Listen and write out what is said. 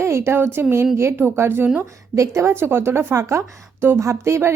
এইটা হচ্ছে main gate ঢোকার জন্য। দেখতে পাচ্ছ কতটা ফাঁকা, তো ভাবতেই পারি।